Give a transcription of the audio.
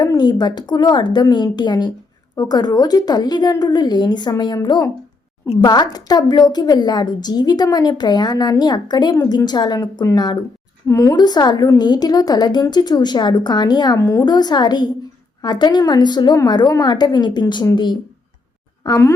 నీ బతుకులో అర్థం ఏంటి అని. ఒకరోజు తల్లిదండ్రులు లేని సమయంలో బాత్ టబ్లోకి వెళ్ళాడు. జీవితం అనే ప్రయాణాన్ని అక్కడే ముగించాలనుకున్నాడు. మూడుసార్లు నీటిలో తలదించి చూశాడు. కానీ ఆ మూడోసారి అతని మనసులో మరో మాట వినిపించింది. అమ్మ.